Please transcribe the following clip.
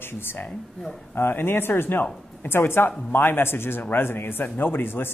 She's saying? No. And the answer is no. And so it's not my message isn't resonating, it's that nobody's listening.